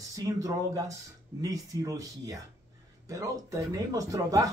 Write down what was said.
Sin drogas ni cirugía. Pero tenemos trabajo.